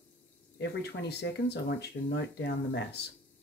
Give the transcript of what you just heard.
Every 20 seconds, I want you to note down the mass.